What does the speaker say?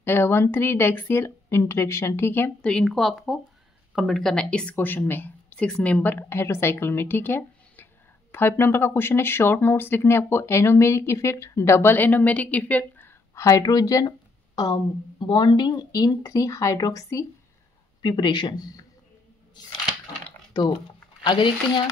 1,3 डाइक्सियल interaction, ठीक है। तो इनको आपको कंप्लीट करना है इस क्वेश्चन में, 6 मेंबर हेट्रोसाइकिल में, ठीक है। 5 नंबर का क्वेश्चन है, शॉर्ट नोट्स लिखने आपको, anomeric effect, double anomeric effect, hydrogen bonding in 3 hydroxy preparation. तो आगे देखते हैं।